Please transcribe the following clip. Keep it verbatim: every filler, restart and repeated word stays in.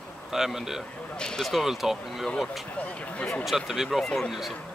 Nej, men det, det ska vi väl ta om vi har vårt. Om vi fortsätter, vi är i bra form nu så.